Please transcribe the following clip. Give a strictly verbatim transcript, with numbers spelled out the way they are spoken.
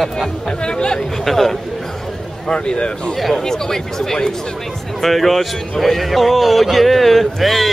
Apparently they're Yeah, he's got to wait for his food, so it makes sense. Hey guys. Oh yeah. Hey.